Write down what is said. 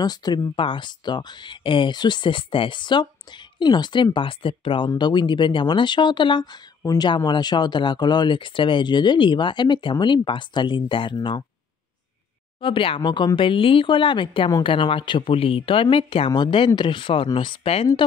Nostro impasto su se stesso. Il nostro impasto è pronto, quindi prendiamo una ciotola, ungiamo la ciotola con l'olio extravergine di oliva e mettiamo l'impasto all'interno. Copriamo con pellicola, mettiamo un canovaccio pulito e mettiamo dentro il forno spento.